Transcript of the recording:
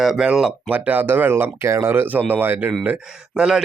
വെള്ളം വറ്റാത്ത വെള്ളം, കിണർ സ്വന്തമായിട്ടുണ്ട്. നല്ല.